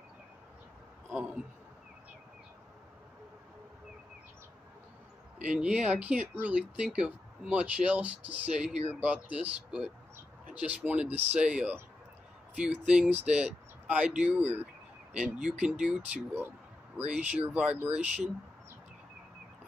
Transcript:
And yeah, I can't really think of much else to say here about this, but I just wanted to say a few things that I do and you can do to raise your vibration.